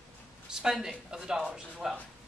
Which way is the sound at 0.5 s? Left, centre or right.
Centre.